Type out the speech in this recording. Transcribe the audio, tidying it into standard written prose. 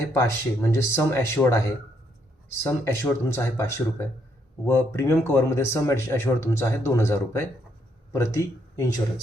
500, म्हणजे सम ॲश्युअर्ड आहे. सम ॲश्युअर्ड तुमचं आहे 500 रुपये व प्रीमियम कव्हरमध्ये सम ॲश्युअर्ड तुमचं आहे 2000 रुपये प्रति इन्शुरन्स.